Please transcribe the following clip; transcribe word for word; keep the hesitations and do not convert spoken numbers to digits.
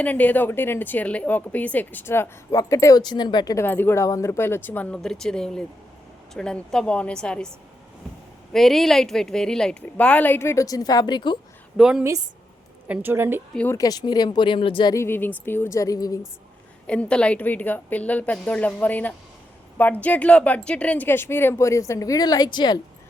అండి ఏదో ఒకటి రెండు చీరలే, ఒక పీస్ ఎక్స్ట్రా ఒక్కటే వచ్చిందని పెట్టడం, అది కూడా వంద రూపాయలు వచ్చి మనం ఉద్ధరించేది ఏం లేదు. చూడండి ఎంత బాగున్నాయి saris. Very light weight, very light weight, బాగా లైట్ వెయిట్ వచ్చింది fabric, don't miss. And చూడండి, ప్యూర్ కాశ్మీర్ ఎంపోరియంలో జరీ వీవింగ్స్, ప్యూర్ జరీ వీవింగ్స్, ఎంత లైట్ వెయిట్గా, పిల్లలు పెద్దోళ్ళు ఎవరైనా బడ్జెట్లో, budget range Kashmir emporiums అండి. వీడియో లైక్ చేయాలి.